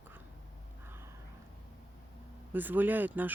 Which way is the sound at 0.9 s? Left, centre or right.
Centre.